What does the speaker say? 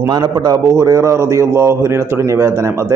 ബഹുമാനപ്പെട്ട അബൂ ഹുറൈറ റളിയല്ലാഹു അൻഹുവിനെ നിവേദനം.